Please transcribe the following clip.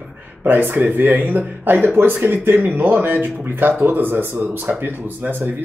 Para escrever ainda. Aí depois que ele terminou, né, de publicar todos os capítulos nessa revista,